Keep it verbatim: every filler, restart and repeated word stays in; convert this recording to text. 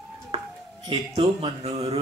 Itu menurut.